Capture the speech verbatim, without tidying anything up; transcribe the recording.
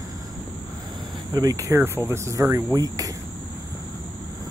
Gotta be careful, this is very weak.